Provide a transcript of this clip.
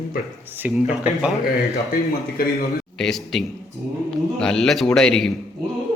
Simple കപ്പ. കപ്പയും മത്തിക്കറി എന്ന് പറഞ്ഞാൽ. ടേസ്റ്റിംഗ് നല്ല ചൂടായിരിക്കും.